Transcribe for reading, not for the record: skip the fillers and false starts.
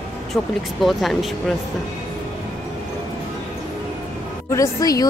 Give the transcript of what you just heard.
Çok lüks bir otelmiş burası. Burası.